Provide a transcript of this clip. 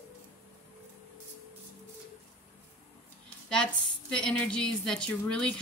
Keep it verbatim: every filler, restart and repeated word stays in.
That's the energies that you're really